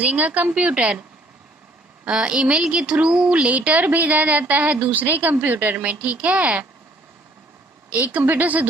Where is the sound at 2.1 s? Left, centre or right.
Centre.